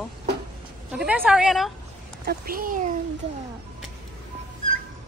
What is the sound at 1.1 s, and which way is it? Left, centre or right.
Speech, centre.